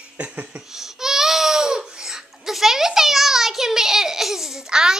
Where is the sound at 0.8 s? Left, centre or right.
Centre.